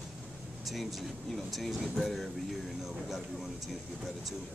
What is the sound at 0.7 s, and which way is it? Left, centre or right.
Speech, centre.